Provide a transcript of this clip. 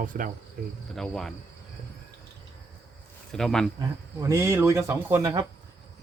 สะเดาเออ สะเดาหวาน สะเดามัน นะฮะวันนี้ลุยกันสองคนนะครับ